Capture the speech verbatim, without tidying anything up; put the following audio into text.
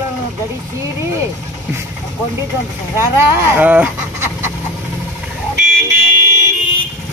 ಗಡಿ ಸೀರಿ ಕೊಂಡಿದ್ದೊಂದು ಸರಾರ.